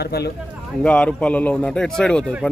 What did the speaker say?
ఇంకా 6 పళ్ళలో ఉందంటే ఎటు సైడ్ పోతుంది?